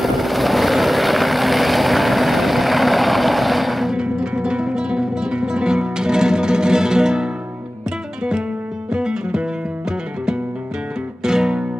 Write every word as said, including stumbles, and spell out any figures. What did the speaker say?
(no speech)